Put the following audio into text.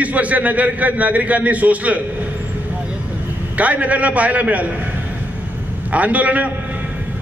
30 वर्ष नागरिकांनी सोसलं. काय नगरला पाहायला मिळालं? आंदोलनं.